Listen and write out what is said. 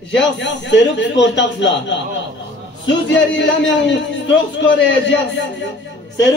جقس سیروبس پو ہرتخس لا۔ سُو زیری لم ینگ ستروق سکورے جقس سیروبس۔